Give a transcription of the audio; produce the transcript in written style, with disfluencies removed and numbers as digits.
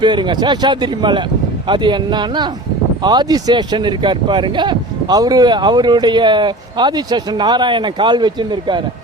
பேருங்க சேஷாதிரி மலை. அது என்னன்னா ஆதிசேஷன் இருக்கார் பாருங்க. அவருடைய ஆதிசேஷன் நாராயணன் கால் வச்சுன்னு இருக்காரு.